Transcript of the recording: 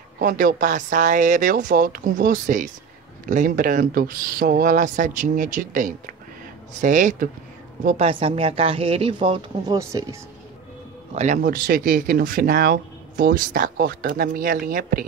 Quando eu passar ela, eu volto com vocês. Lembrando, só a laçadinha de dentro, certo? Vou passar minha carreira e volto com vocês. Olha, amor, cheguei aqui no final, vou estar cortando a minha linha preta.